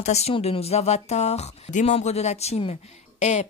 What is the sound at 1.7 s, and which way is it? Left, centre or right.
Speech, left.